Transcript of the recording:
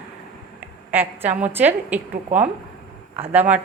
এক চামচের একটু কম আদা বাটা।